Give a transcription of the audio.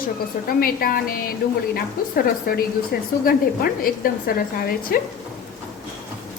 શકો છો, ટમેટાં અને ડુંગળીને આપણું સરસ સડી ગયું છે. સુગંધ પણ એકદમ સરસ આવે છે.